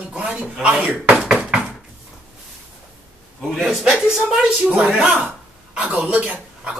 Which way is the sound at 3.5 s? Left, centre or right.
Centre.